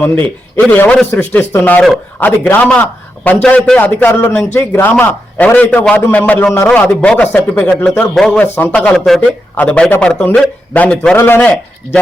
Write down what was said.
ఉంది. ఇది ఎవరు సృష్టిస్తున్నారు? అది గ్రామ పంచాయతీ అధికారుల నుంచి గ్రామ ఎవరైతే వార్డు మెంబర్లు ఉన్నారో అది బోగస్ సర్టిఫికెట్లతో, బోగస్ సంతకాలతోటి అది బయటపడుతుంది. దాన్ని త్వరలోనే.